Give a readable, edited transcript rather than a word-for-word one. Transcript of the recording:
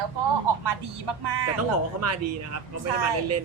แล้วก็ออกมาดีมากๆ แต่ต้องบอกว่าเขามาดีนะครับเขาไม่ได้มาเล่นๆ